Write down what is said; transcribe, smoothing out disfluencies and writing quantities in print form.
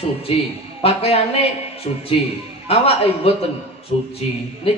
Suci, pakaiane suci, awake mboten suci.